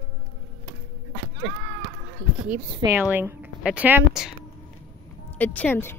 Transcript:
He keeps failing. Attempt. Attempt.